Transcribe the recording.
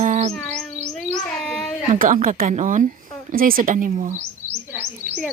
Nagkaon ka kanon? Unsay sud-an nimo?